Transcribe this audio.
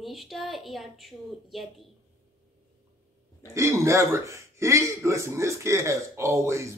Ništa, ja ću jedi. Listen, this kid has always